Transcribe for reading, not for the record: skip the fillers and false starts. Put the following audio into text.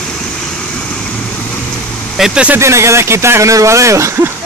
Este se tiene que desquitar con el vadeo.